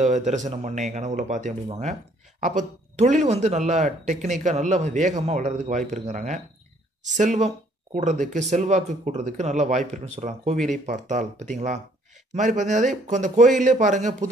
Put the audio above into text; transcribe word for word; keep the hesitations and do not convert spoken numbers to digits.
தரிசனம் பண்ணேன், கனவுல பார்த்தேன் அப்படிம்பாங்க. அப்போ தொழில் வந்து நல்லா டெக்னிக்காக நல்லா வந்து வேகமாக வளர்கிறதுக்கு வாய்ப்பு இருக்குங்கிறாங்க. செல்வம் கூடுறதுக்கு, செல்வாக்கு கூடுறதுக்கு நல்ல வாய்ப்பு இருக்குன்னு சொல்கிறாங்க கோவிலை பார்த்தால். பார்த்தீங்களா? இந்த மாதிரி பார்த்தீங்கன்னா அதே அந்த கோயிலே பாருங்கள், புது.